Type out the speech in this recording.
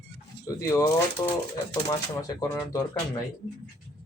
যদিও তো এত মাসে মাসে করানোর দরকার নাই।